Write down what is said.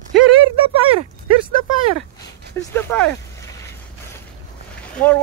Here's the fire. Here's the fire. Here's the fire. More.